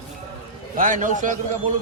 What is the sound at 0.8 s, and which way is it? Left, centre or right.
Speech, right.